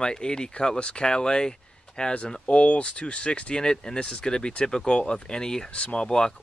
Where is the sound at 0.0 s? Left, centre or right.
Centre.